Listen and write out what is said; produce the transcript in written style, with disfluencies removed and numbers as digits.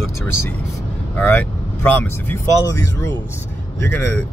Look to receive. All right? Promise, if you follow these rules, you're gonna